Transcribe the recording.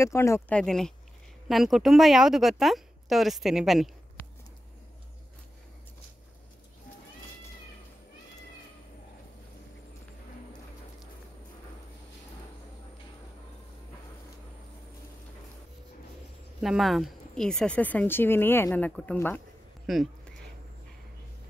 ತೆಗೆದುಕೊಂಡು ಹೋಗ್ತಾ ಇದ್ದೀನಿ. ನನ್ನ ಕುಟುಂಬ ಯಾವುದು ಗೊತ್ತಾ? ತೋರಿಸ್ತೀನಿ ಬನ್ನಿ. ನಮ್ಮ ಈ ಸಸ್ಯ ಸಂಜೀವಿನಿಯೇ ನನ್ನ ಕುಟುಂಬ.